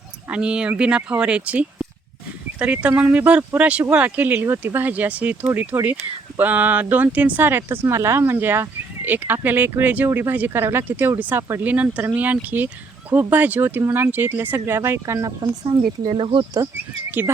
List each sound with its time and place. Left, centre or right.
0.3 s speech: centre; by 14.8 s right
14.8 s speech: right
17.1 s speech: right